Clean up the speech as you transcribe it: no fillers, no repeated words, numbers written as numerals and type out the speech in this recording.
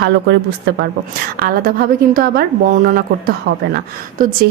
ভালো করে বুঝতে পারবো, আলাদাভাবে কিন্তু আবার বর্ণনা করতে হবে না। তো।